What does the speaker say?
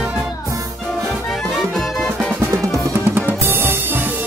(no speech)